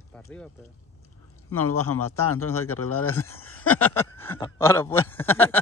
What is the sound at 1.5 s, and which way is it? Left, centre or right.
Speech, left.